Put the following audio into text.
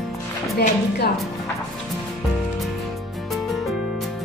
Vedika.